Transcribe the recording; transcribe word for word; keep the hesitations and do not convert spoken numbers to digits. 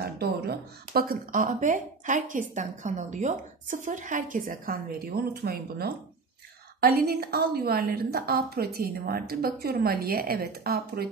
Doğru. Bakın A B herkesten kan alıyor. Sıfır herkese kan veriyor. Unutmayın bunu. Ali'nin al yuvarlarında A proteini vardır. Bakıyorum Ali'ye. Evet, A proteini.